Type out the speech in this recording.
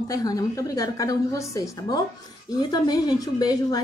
Conterrânea. Muito obrigada a cada um de vocês, tá bom? E também, gente, um beijo vai.